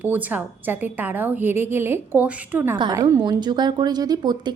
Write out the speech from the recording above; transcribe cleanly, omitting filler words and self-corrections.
বোঝাও, যাতে তারাও হেরে গেলে কষ্ট না পায়। কারণ মন জোগাড় করে যদি প্রত্যেক।